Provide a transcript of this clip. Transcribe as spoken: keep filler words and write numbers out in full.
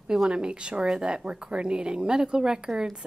We want to make sure that we're coordinating medical records.